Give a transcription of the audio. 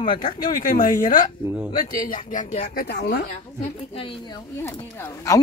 Mà cắt giống như cây mì vậy đó. Nó chỉ dạt dạt dạt cái chầu nó. Ổng.